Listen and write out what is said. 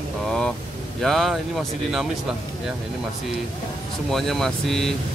Oh, ya ini masih dinamis lah ya, ini masih semuanya masih.